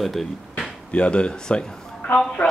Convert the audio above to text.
At the other side. Call from.